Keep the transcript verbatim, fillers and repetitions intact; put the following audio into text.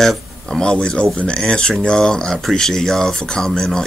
I'm always open to answering y'all. I appreciate y'all for commenting on.